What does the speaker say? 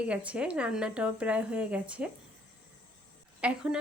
গেছে, রান্নাটাও প্রায় হয়ে গেছে। এখন।